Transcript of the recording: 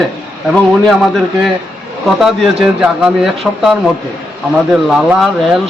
এবং উনি আমাদেরকে কথা দিয়েছেন যে আগামী এক সপ্তাহের মধ্যে আমাদের লালা রেল।